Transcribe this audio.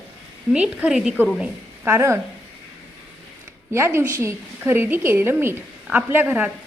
मीठ खरेदी करू नये, कारण या दिवशी खरेदी केलेलं मीठ आपल्या घरात.